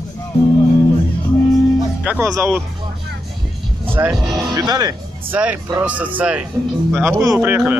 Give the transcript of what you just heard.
Как вас зовут? Царь. Виталий? Царь, просто царь. Откуда вы приехали?